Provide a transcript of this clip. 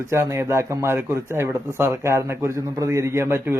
ആ നേതാക്കന്മാരെ കുറിച്ച്, ഇവിടുത്തെ സർക്കാരിനെ കുറിച്ചൊന്നും പ്രതികരിക്കാൻ പറ്റൂല.